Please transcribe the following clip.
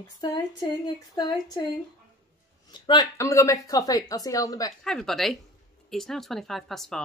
Exciting, exciting. Right, I'm gonna go make a coffee. I'll see you all in a bit. Hi everybody. It's now 25 past 4.